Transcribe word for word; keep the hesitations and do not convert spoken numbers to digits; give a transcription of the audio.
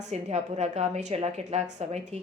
સિંધિયાપુરા ગામે છેલ્લા કેટલાક સમયથી.